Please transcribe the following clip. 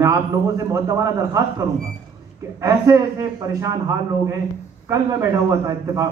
मैं आप लोगों से मुअद्दबाना दरख्वास्त करूंगा कि ऐसे ऐसे परेशान हाल लोग हैं। कल मैं बैठा हुआ था इत्तेफाक।